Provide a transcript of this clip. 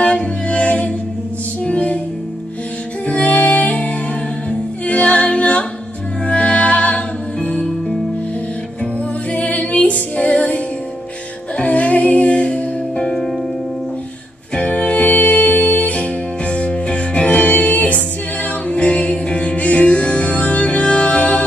Convince me that I'm not drowning. Oh, let me tell you I am. Please, please tell me you know.